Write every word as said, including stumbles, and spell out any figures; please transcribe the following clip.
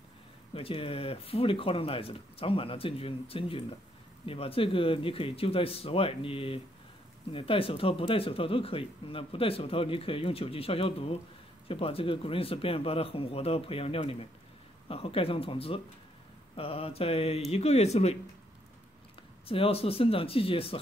而且 fully colonized，长满了真菌真菌的。你把这个你可以就在室外，你你戴手套不戴手套都可以。那不戴手套，你可以用酒精消消毒，就把这个 green span 把它混合到培养料里面，然后盖上桶子，呃，在一个月之内，只要是生长季节是。